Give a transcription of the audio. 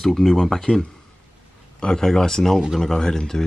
Installed the new one back in. Okay guys, so now what we're going to go ahead and do